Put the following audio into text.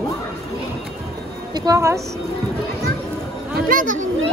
C'est quoi, Horace? Il y a plein d'araignées.